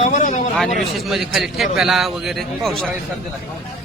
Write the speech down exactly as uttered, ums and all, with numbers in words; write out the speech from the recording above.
आणि विशेष म्हणजे खाली ठेप्याला वगैरे पाहू शकता.